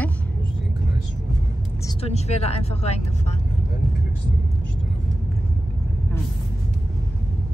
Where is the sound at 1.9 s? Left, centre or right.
Left.